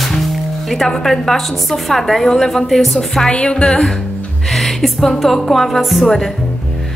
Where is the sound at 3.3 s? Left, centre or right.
Left.